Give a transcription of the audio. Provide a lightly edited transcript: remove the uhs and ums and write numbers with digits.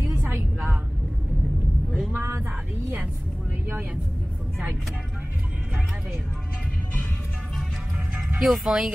又下雨了，我妈咋的？一演出了，要演出就封下雨天了，演太背了。又封一个。